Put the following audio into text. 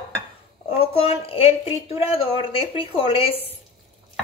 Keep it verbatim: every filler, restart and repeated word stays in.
O con el triturador de frijoles.